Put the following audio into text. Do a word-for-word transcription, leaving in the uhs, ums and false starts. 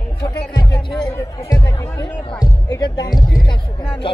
ছোট খাট আছে, এটা ছোট খাট আছে, এটার দাম হচ্ছে চারশো টাকা।